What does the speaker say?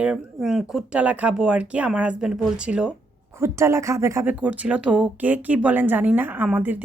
খুদটালা খাবো আর কি, আমার হাজব্যান্ড বলছিল খুদটালা খাবে খাবে করছিল। তো কে কি বলেন জানি না, আমাদের।